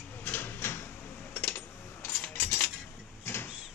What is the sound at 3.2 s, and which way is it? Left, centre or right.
Vehicle, left.